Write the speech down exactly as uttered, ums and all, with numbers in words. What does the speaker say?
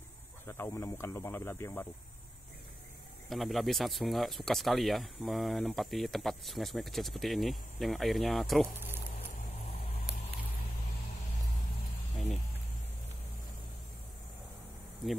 Sudah tahu menemukan lubang labi-labi yang baru. Dan labi-labi sangat suka, suka sekali ya menempati tempat sungai-sungai kecil seperti ini yang airnya keruh. Nah ini. Ini.